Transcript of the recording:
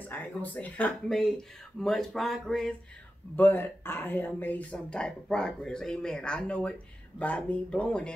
I ain't gonna say I made much progress, but I have made some type of progress. Amen. I know it by me blowing it.